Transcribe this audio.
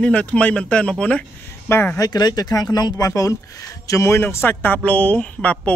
នេះនៅថ្មីមែនតើបងប្អូនណាបាទហើយក្រឡេកទៅខាងក្នុងបងប្អូនជាមួយនឹងសាច់តាបឡូបាទ។